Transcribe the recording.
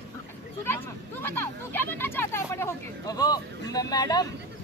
सूरज, तू बता, तू क्या बनना चाहता है बड़े होके? वो मैडम।